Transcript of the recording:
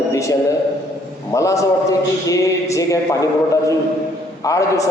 उद्देशानं मला असं वाटतं की हे जे काय पाणी पुरवठा जो 8 दिवसात.